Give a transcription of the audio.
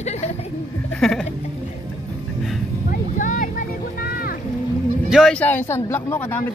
Hoy, Joy! Maligo na! Joy, sa sunblock mo, kadami.